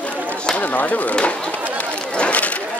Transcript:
大丈夫？